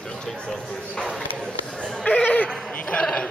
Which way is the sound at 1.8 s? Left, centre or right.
Left.